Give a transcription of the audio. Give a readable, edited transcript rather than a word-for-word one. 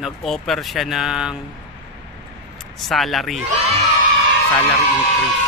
Nag-offer siya ng salary increase.